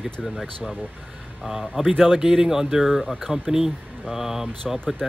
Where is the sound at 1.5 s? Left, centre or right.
Right.